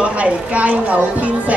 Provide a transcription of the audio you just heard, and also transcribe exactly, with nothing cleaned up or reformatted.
係佳偶天成。